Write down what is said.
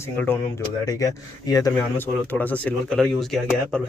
Single tone में मौजूद है, ठीक है। ये दरमियान में थोड़ा सा silver colour use किया गया है, पर।